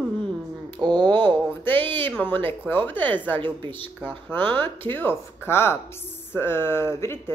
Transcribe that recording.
O, ovde imamo neko, ovde je zaljubiška, ha? Two of Cups. Vidite,